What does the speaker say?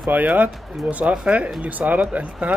النفايات الوساخة اللي صارت أثناء.